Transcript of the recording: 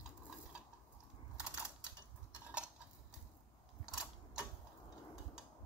(no speech)